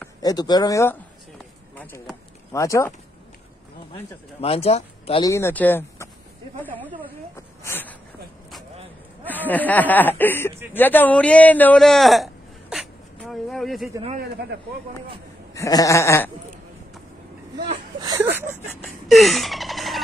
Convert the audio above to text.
¿Es tu perro, amigo? Sí, mancha ya. ¿Macho? No, mancha se llama. ¿Mancha? Está lindo, che. ¿Sí falta mucho para subir? Ya está muriendo, boludo. No, igual hubiese dicho, no, ya le falta poco, amigo. No.